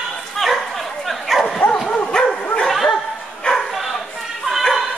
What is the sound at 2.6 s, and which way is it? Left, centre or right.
Dog, centre.